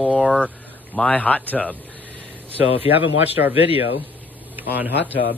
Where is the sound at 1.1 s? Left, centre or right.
Left.